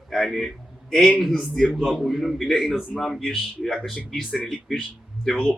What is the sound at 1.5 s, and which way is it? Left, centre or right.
A man's voice, centre.